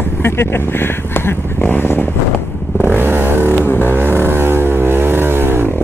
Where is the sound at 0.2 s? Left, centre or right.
Left.